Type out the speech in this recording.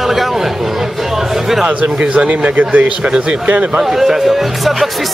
לגמרי. אז הם גזענים נגד אשכנזים, כן, הבנתי, בסדר. קצת בתפיסה.